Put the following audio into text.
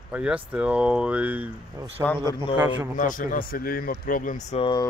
Pa jeste, Evo, samo da standardno naše naselje ima problem sa